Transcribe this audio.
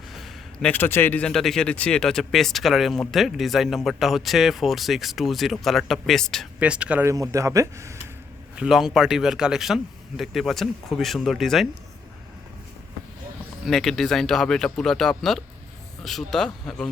Next হচ্ছে এই ডিজাইনটা দেখিয়ে দিচ্ছি। এটা হচ্ছে পেস্ট কালারের মধ্যে, ডিজাইন নাম্বারটা হচ্ছে 4620। কালারটা পেস্ট কালারের মধ্যে হবে। Long party wear collection, দেখতেই পাচ্ছেন খুবই সুন্দর ডিজাইন। নেকের ডিজাইনটা হবে এটা পুরোটা আপনার সুতা এবং